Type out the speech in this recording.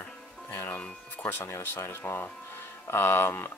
And of course on the other side as well.